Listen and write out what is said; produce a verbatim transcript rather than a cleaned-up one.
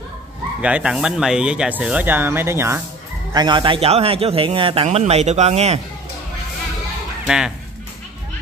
Gửi tặng bánh mì với trà sữa cho mấy đứa nhỏ. À, ngồi tại chỗ ha, chú Thiện tặng bánh mì tụi con nha. Nè.